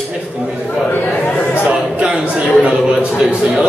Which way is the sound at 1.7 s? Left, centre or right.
Centre.